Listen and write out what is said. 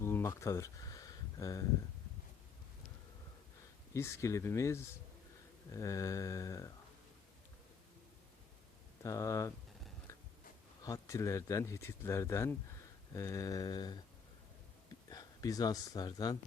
Bulunmaktadır. İskilip'imiz ta Hattilerden, Hititlerden, Bizanslardan.